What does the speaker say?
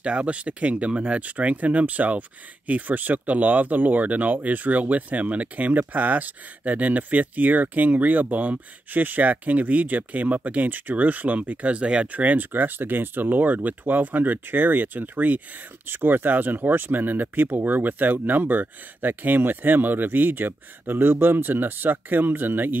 Established the kingdom and had strengthened himself, he forsook the law of the Lord, and all Israel with him. And it came to pass that in the fifth year of King Rehoboam, Shishak, king of Egypt, came up against Jerusalem, because they had transgressed against the Lord, with 1,200 chariots and 70,000 horsemen, and the people were without number that came with him out of Egypt, the Lubims and the Sukkiims and the